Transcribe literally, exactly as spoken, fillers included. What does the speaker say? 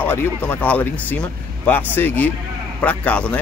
Cavalaria, botando a cavalaria em cima para seguir para casa, né?